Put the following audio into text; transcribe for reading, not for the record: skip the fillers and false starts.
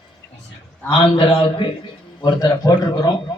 ஆந்திராவுக்கு ஒருத்தரை போட்டிருக்கிறோம்.